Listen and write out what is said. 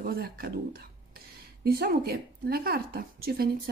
Cosa è accaduta. Diciamo che la carta ci fa iniziare.